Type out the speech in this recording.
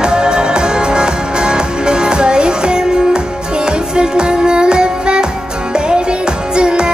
Before you come, you first baby, tonight.